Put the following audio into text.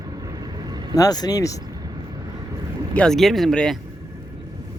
Nasılsın, iyi misin? Biraz gelir misin buraya?